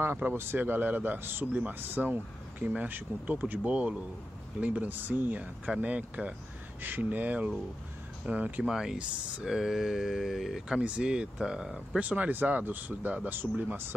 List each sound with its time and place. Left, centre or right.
0.0 s speech: right
8.6 s speech: centre
10.8 s speech: centre
12.0 s speech: right